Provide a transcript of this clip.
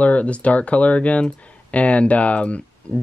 This dark color again, and